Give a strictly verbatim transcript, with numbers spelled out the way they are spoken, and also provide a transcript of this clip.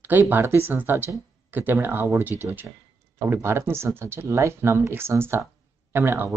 કઈ ભારતીય સંસ્થા છે કે તેમણે આ એવોર્ડ જીત્યો છે? આપણી ભારતની સંસ્થા છે લાઈફ નામની એક સંસ્થા, એમણે આ.